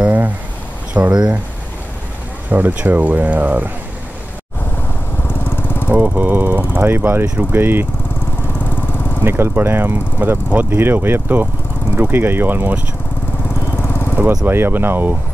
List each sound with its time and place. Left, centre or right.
0.0 s a sound: right
1.0 s speech: right
2.5 s speech: right
5.4 s lawn mower: left
5.9 s speech: right
9.2 s speech: right
13.7 s vehicle: left
14.4 s speech: right